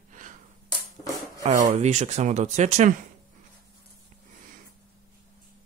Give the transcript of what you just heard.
A ovo je višak samo da odsečem.